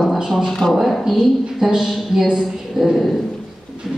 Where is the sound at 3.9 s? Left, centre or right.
Centre.